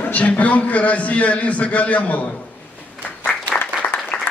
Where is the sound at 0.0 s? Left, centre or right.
Left.